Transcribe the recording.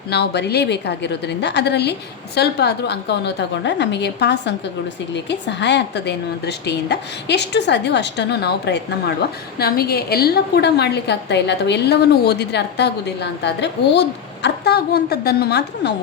ನಾವು ಬರೀಲೇಬೇಕಾಗಿರೋದ್ರಿಂದ ಅದರಲ್ಲಿ ಸ್ವಲ್ಪ ಆದರೂ ಅಂಕವನ್ನು ತಗೊಂಡ್ರೆ ನಮಗೆ ಪಾಸ್ ಅಂಕಗಳು ಸಿಗಲಿಕ್ಕೆ ಸಹಾಯ ಆಗ್ತದೆ ಎನ್ನುವ ದೃಷ್ಟಿಯಿಂದ ಎಷ್ಟು ಸಾಧ್ಯವೋ ಅಷ್ಟನ್ನು ನಾವು ಪ್ರಯತ್ನ ಮಾಡುವ. ನಮಗೆ ಎಲ್ಲ ಕೂಡ ಮಾಡಲಿಕ್ಕೆ ಆಗ್ತಾ ಇಲ್ಲ ಅಥವಾ ಎಲ್ಲವನ್ನು ಓದಿದರೆ ಅರ್ಥ ಆಗೋದಿಲ್ಲ ಅಂತಾದರೆ ಅರ್ಥ ಆಗುವಂಥದ್ದನ್ನು ಮಾತ್ರ ನಾವು.